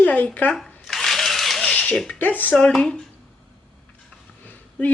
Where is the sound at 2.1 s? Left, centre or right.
Left.